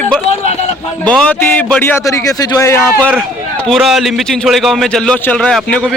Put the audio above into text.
बहुत ही बढ़िया तरीके से जो है यहाँ पर पूरा लिम्बी चिंचोली गांव में जल्लोष चल रहा है। अपने को भी।